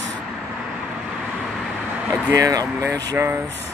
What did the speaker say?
Again, I'm Lance Johns.